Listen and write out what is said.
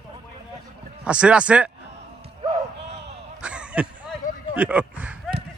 That's it, that's it. Yo.